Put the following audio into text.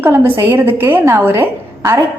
குழம்பு செய்யறதுக்கு நான் ஒரு அரை